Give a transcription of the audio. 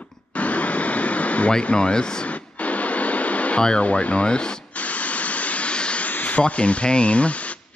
White noise. Higher white noise. Fucking pain.